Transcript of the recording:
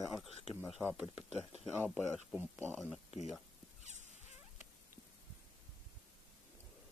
Alkaa tekemään saapeli, pitää sitten se aapajaispumppaa ainakin ja.